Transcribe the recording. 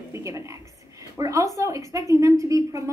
We give an X. We're also expecting them to be promoted.